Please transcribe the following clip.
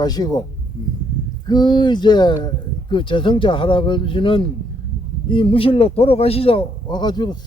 가시고 그 이제 그 재성자 할아버지는 이 무실로 돌아가시자 와가지고.